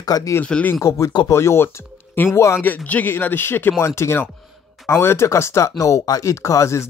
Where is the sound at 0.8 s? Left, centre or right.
Left.